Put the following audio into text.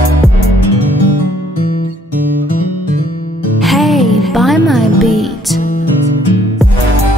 Hey, buy my beat.